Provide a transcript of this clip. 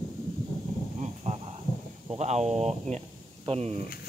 ฟ้าผ่าผมก็เอาเนี่ยต้น